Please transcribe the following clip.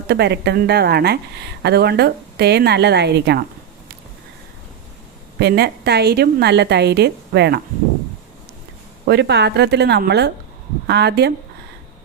പുരട്ടേണ്ടതാണ്. അതുകൊണ്ട് തേൻ നല്ലതായിരിക്കണം. പിന്നെ തൈരും നല്ല തൈര് വേണം. ഒരു പാത്രത്തിൽ നമ്മൾ ആദ്യം